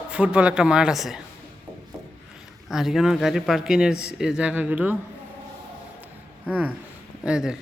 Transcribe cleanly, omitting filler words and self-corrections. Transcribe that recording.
Football একটা মাঠ আছে। আর এখানে গাড়ি পার্কিংয়ের জায়গাগুলো, হ্যাঁ, এই দেখেন।